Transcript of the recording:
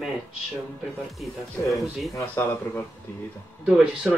Match, un prepartita, chiamiamolo così. Una sala prepartita. Dove ci sono